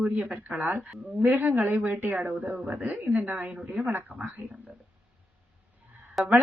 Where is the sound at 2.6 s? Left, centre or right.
Right.